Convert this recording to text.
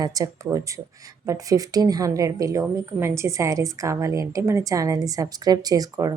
నచ్చకపోవచ్చు. But 1500 below మీకు మంచి శారీస్ కావాలి అంటే మన ఛానల్ని సబ్స్క్రైబ్ చేసుకోవడం.